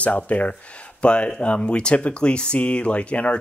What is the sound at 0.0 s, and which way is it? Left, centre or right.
Speech, left.